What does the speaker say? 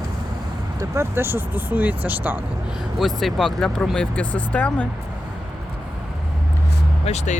Тепер те, що стосується штанги. Ось цей бак для промивки системи. Бачите,